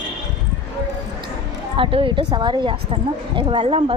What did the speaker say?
అటు ఇటు సవారీ చేస్తాను. ఇక వెళ్దాం.